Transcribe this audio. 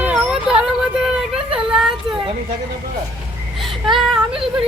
আমার 13 বছরের একটা ছেলে আছে। হ্যাঁ, আমি শুধু।